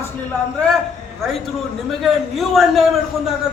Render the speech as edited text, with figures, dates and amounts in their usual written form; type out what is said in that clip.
ಮಾಡಿಸ್ಲಿಲ್ಲ ಅಂದ್ರೆ ರೈತರು ನಿಮಗೆ ನೀವು ಅನ್ಯಾಯ ಮಾಡ್ಕೊಂಡಾಗ.